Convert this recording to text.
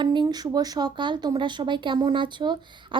Morning, শুভ সকাল। তোমরা সবাই কেমন আছো?